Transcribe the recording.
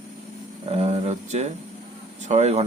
আর হচ্ছে 6 ঘন্টা।